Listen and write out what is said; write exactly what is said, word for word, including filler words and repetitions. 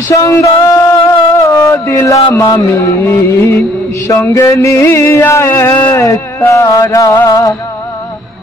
সঙ্গ দিলাম আমি সঙ্গে নিয়ে তারা।